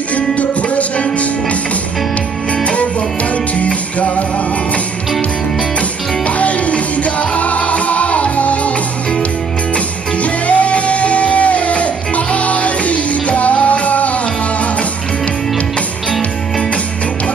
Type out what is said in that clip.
In the presence of a mighty God. Mighty God. Yeah, mighty God.